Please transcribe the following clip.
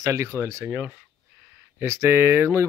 Está el hijo del señor. Es muy